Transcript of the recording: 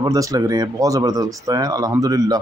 ज़बरदस्त लग रहे हैं, बहुत ज़बरदस्त हैं अल्हम्दुलिल्लाह।